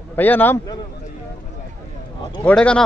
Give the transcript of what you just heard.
भैया नाम, घोड़े का नाम?